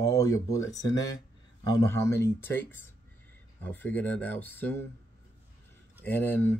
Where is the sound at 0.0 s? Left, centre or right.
Centre.